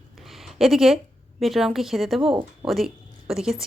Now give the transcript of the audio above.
এদিকে বেটুরামকে খেতে দেবো, ওদিকে।